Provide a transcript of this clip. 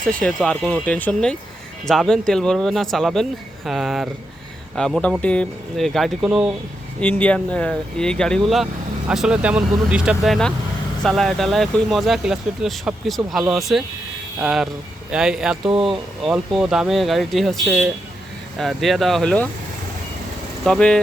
সেহেতু আর কোনো টেনশন নেই, যাবেন তেল ভরবেন না, চালাবেন। আর মোটামুটি গাড়িটি কোনো ইন্ডিয়ান এই গাড়িগুলা আসলে তেমন কোনো ডিস্টার্ব দেয় না, চালায় টালায় খুবই মজা, ক্লাচ প্লেট সব কিছু ভালো আছে। আর এত অল্প দামে গাড়িটি হচ্ছে দিয়ে দেওয়া হলো। তবে।